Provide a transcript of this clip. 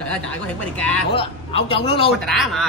Trời ơi trời, có thiệt Medica. Ủa, ông cho nước luôn. Trà đá mà.